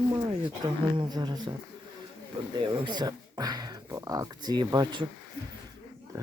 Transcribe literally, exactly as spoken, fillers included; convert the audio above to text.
Немає того, ну зараз подивимося по акції, бачу.